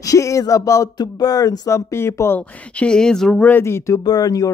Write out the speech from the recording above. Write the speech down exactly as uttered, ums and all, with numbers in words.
She is about to burn some people. She is ready to burn your.